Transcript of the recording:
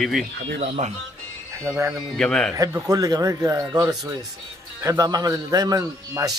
حبيبي. حبيبي عم أحمد، إحنا يعني جمال. بنحب كل جماهير جوهر السويس، بحب عم أحمد اللي دايما مع.